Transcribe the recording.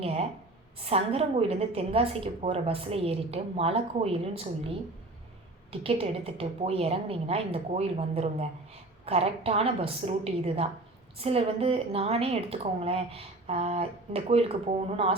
நீங்கள் சங்கரன்கோயிலேருந்து தென்காசிக்கு போகிற பஸ்ஸில் ஏறிட்டு மலை கோயிலுன்னு சொல்லி டிக்கெட் எடுத்துகிட்டு போய் இறங்குனீங்கன்னா இந்த கோயில் வந்துருங்க. கரெக்டான பஸ் ரூட் இது தான். சிலர் வந்து நானே எடுத்துக்கோங்களேன், இந்த கோயிலுக்கு போகணுன்னு.